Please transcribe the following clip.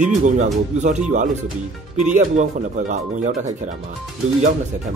ဇီးဖြူကုန်းရွာကို ပျူစောထီးရွာလို့ဆိုပြီး PDF ပူးပေါင်းခုနှစ်ဖွဲ့ကဝင်ရောက်တိုက်ခိုက်ခဲ့တာမှာလူယောက်20ထက်